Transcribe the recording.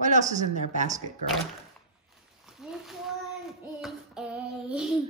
What else is in their basket, girl? This one is a.